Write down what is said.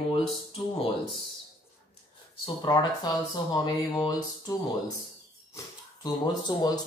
Moles? 2 moles. So products also how many moles? 2 moles. 2 moles, 2 moles.